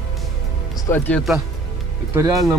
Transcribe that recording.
Кстати, это реально.